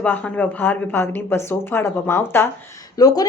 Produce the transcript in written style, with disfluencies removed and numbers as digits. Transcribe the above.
વાહન વ્યવહાર વિભાગની બસો ફાળવવામાં આવતા લોકોને.